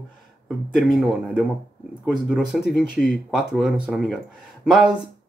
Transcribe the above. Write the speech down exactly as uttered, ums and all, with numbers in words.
terminou, né? Deu uma coisa, durou cento e vinte e quatro anos, se não me engano. Mas